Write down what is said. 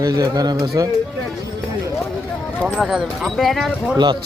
এই যে এখানে বেছে।